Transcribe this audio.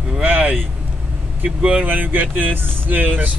Right. Keep going when you get this.